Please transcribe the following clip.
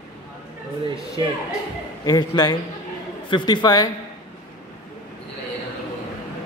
Holy shit. 8 9 55.